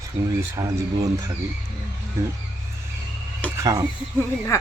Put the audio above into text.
সঙ্গে সারা জীবন থাকি। হ্যাঁ? খাও। না।